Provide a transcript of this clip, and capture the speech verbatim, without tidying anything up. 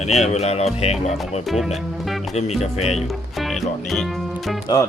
อันนี้เวลาเราแทงหลอดลงไปปุ๊บเนี่ยมันก็มีกาแฟอยู่ในหลอดนี้ แล้ว